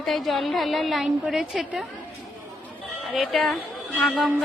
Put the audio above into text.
তাই জল ঢালার লাইন পড়েছে এটা। আর এটা মা গঙ্গা।